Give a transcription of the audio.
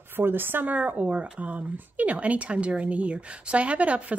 for the summer or, you know, anytime during the year. So I have it up for